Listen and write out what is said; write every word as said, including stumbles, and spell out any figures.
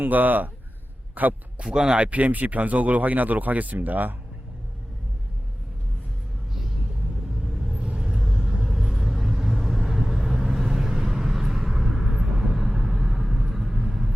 과 각 구간 알피엠씨 변속을 확인하도록 하겠습니다.